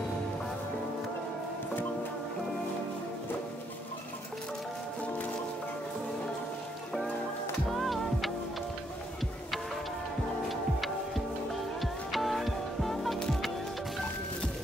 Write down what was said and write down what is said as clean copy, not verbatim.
(no speech)